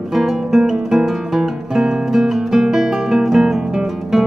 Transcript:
(no speech)